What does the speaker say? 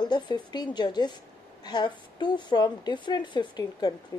The 15 judges have to from different 15 countries.